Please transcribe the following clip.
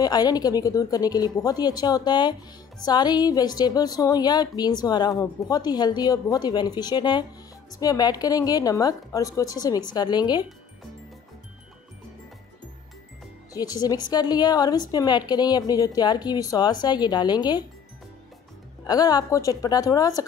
Iron की कमी को दूर करने के लिए बहुत ही अच्छा होता है। सारी वेजिटेबल्स हों या बीन्स वगैरह हों, बहुत ही हेल्दी और बहुत ही बेनिफिशियल है। इसमें हम ऐड करेंगे नमक और इसको अच्छे से मिक्स कर लेंगे। ये अच्छे से मिक्स कर लिया और इसमें हम ऐड करेंगे अपनी जो तैयार की हुई सॉस है, ये डालेंगे। अगर आपको चटपटा थोड़ा सा।